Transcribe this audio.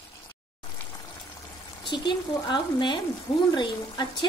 Chicken को अब मैं भून रही हूँ, अच्छे।